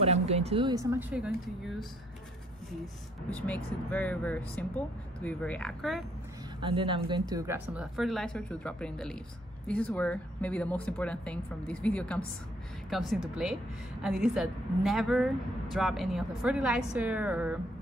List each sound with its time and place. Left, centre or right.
0.0 s speech: right; by 1.3 s centre
3.3 s speech: centre
6.6 s speech: centre